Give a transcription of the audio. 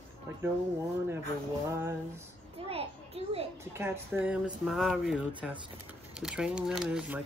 Like no one ever was. Do it. Do it. To catch them is my real test. To train them is my